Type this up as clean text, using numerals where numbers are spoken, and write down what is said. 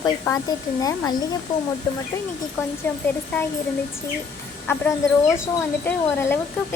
போய் பார்த்துட்டு இருந்தேன். மல்லிகைப்பூ மொட்டு மட்டும் இன்றைக்கி கொஞ்சம் பெருசாகி இருந்துச்சு. அப்புறம் அந்த ரோஸும் வந்துட்டு ஓரளவுக்கு.